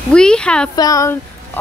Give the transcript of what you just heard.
We have found